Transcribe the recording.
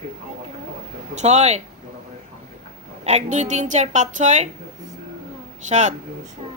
6, 1 2 3 4 5 6 7।